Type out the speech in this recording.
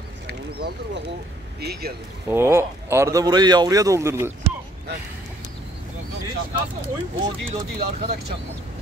Onu kaldır bak, o iyi geldi. Oo, Arda burayı yavruya doldurdu. O değil, o değil, arkadaki çakmak.